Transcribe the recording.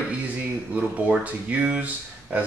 Easy little board to use. As